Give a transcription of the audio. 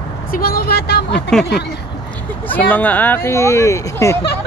Si mga bata mo, tagal lang. Sa mga aki.